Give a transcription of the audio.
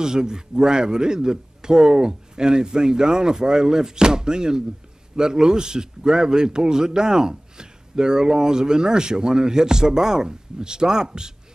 Of gravity that pull anything down. If I lift something and let loose, gravity pulls it down. There are laws of inertia. When it hits the bottom, it stops.